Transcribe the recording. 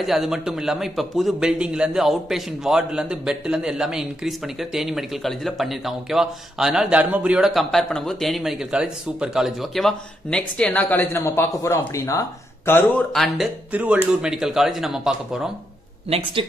அது மட்டும் இல்லாம இப்ப புது பில்டிங்ல இருந்து அவுட் பேஷண்ட் வார்டுல இருந்து பெட்ல இருந்து எல்லாமே இன்க்ரீஸ் பண்ணிக்கிற தேனி மெடிக்கல் காலேஜ்ல பண்ணிருக்காங்க. ஓகேவா? அதனால தர்மபுரியோட கம்பேர் பண்ணும்போது Theni medical college super college. ஓகேவா? நெக்ஸ்ட் என்ன காலேஜ் நம்ம பார்க்க போறோம் அப்படின்னா Karur and Tiruvallur medical college நம்ம பார்க்க போறோம். நெக்ஸ்ட்.